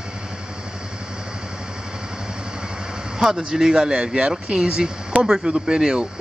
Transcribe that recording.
Rodas de liga leve aro 15, com perfil do pneu.